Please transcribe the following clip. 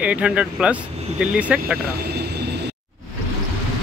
800 plus Delhi से कटरा।